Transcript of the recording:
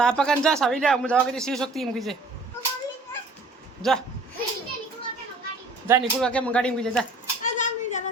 આપા જા સાવી લે, હું જવા કરી શિવ શક્તિ એમ કીજે. જા જા, નિકુલ કાકે મંગાડી મૂકી જા.